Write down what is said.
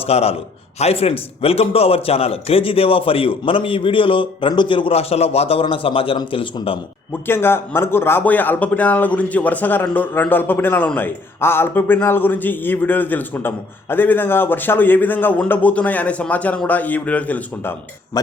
నమస్కారాలు. Hi friends, welcome to our channel Crazy Deva for you. మనం ఈ వీడియోలో రెండు తెలుగు రాష్ట్రాల వాతావరణ సమాచారం తెలుసుకుంటాము. ముఖ్యంగా మనకు రాబోయే అల్పపీడనాల గురించి వరుసగా రెండు అల్పపీడనాలు ఉన్నాయి. ఆ అల్పపీడనాల గురించి ఈ వీడియోలో తెలుసుకుంటాము. అదేవిధంగా వర్షాలు ఏ విధంగా ఉండబోతున్నాయి అనే సమాచారం కూడా ఈ వీడియోలో తెలుసుకుంటాము.